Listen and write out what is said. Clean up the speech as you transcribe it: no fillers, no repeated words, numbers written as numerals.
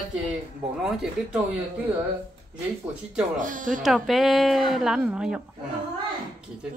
Chị bảo nó chị cứ trâu cứ giấy của chị châu rồi. Cứ trâu bé lăn nó vậy.